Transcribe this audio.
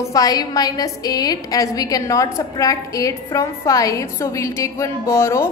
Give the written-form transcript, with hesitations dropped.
5 minus 8, as we cannot subtract 8 from 5, so we'll take one borrow.